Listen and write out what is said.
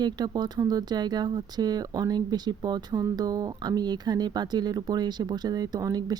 একটা পছন্দের জায়গা হচ্ছে, অনেক বেশি পছন্দ। আমি এখানে পাঁচিলের উপরে এসে বসে যাই তো অনেক বেশি।